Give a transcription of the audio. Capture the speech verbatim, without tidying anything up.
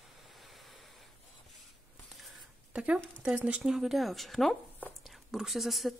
Tak jo, to je z dnešního videa všechno. Budu se zase